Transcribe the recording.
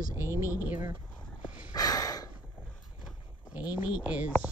Is Amy here? Amy is.